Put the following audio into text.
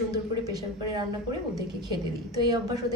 সুন্দর করে প্রেশার কুকারে রান্না করে ওদেরকে খেতে দিই। তো এই অভ্যাস ওদের।